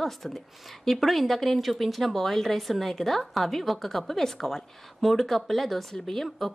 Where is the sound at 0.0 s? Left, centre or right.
Centre.